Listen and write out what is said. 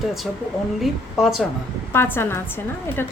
এটা আছে আপু অনলি 5 আনা। 5 আনা আছে না এটা?